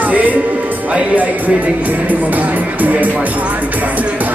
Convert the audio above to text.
I greetings in the name of His Imperial Majesty.